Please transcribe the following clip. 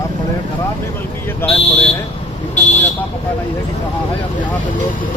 पड़े हैं, खराब नहीं बल्कि ये गायब पड़े हैं, इनका कोई अता पता नहीं है कि कहाँ है। अब यहाँ पे लोग।